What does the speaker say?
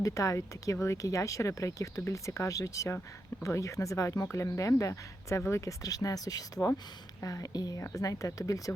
Обітають такі великі ящери, про яких тубільці кажуть, їх називають мокелем-бембе. Це велике страшне существо. І знаєте, тубільці.